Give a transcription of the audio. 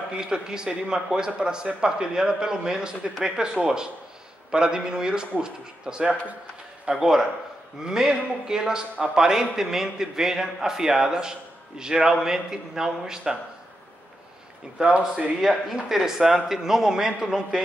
Que isto aqui seria uma coisa para ser partilhada pelo menos entre três pessoas, para diminuir os custos, tá certo? Agora, mesmo que elas aparentemente venham afiadas, geralmente não estão. Então seria interessante, no momento não tem.